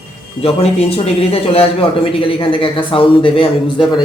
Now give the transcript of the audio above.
যখনই 300 ডিগ্রিতে চলে আসবে অটোমেটিক্যালি এখান থেকে একটা সাউন্ড দেবে, আমি বুঝতে পেরে।